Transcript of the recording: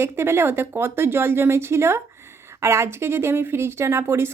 দেখতে পেলে ওতে কত জল জমেছিল। আর আজকে যদি আমি ফ্রিজটা না পরিষ্কার